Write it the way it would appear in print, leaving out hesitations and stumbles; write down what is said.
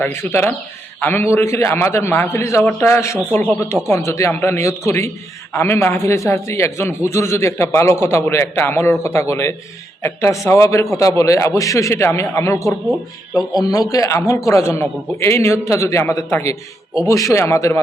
থাকে। সুতরাং আমি মনে করি আমাদের মাহফিলে যাওয়াটা সফল হবে তখন যদি আমরা নিয়ত করি, আমি মাহফিলে যাচ্ছি, একজন হুজুর যদি একটা ভালো কথা বলে, একটা আমলের কথা বলে, একটা সওয়াবের কথা বলে, অবশ্যই সেটা আমি আমল করব এবং অন্যকে আমল করার জন্য বলবো। এই নিয়তটা যদি আমাদের থাকে, অবশ্যই আমাদের।